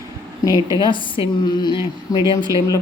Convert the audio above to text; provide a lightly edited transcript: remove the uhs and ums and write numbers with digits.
నీట్గా మీడియం ఫ్లేమ్లో.